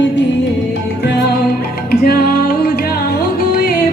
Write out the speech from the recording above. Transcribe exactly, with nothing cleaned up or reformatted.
দিয়ে যাও যাও যাও গো।